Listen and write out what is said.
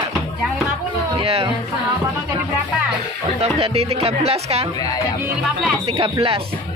Yang 50. Ya. Potong jadi berapa? Potong jadi 13 kan? Jadi 15. 13.